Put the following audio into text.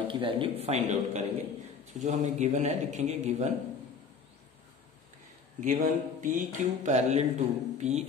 की value find out करेंगे। तो जो हमें गिवन है लिखेंगे given PQ parallel to